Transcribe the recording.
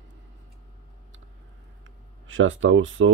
Și asta o să